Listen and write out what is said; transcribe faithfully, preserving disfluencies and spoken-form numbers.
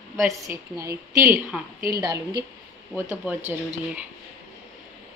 बस इतना ही। तिल, हाँ तिल डालूंगी, वो तो बहुत ज़रूरी है।